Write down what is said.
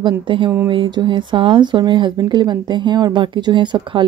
बनते हैं वो मेरी जो है सास और मेरे हस्बैंड के लिए बनते हैं और बाकी जो है सब खा।